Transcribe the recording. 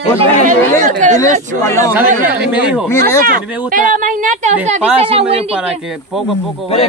Él es ¿Sabe qué? A mí me dijo. Mire eso. A mí me gusta. Pero imagínate, o sea, dice la Wendy para que poco a poco vaya.